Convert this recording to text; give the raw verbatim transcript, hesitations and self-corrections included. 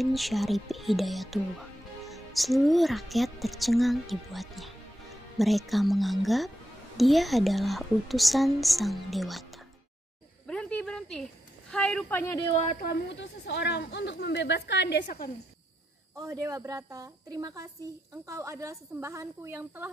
Syarif Hidayatullah. Seluruh rakyat tercengang dibuatnya. Mereka menganggap dia adalah utusan Sang Dewata. Berhenti, berhenti. Hai, rupanya dewa telah mengutus seseorang untuk membebaskan desa kami. Oh Dewa Brata, terima kasih. Engkau adalah sesembahanku yang telah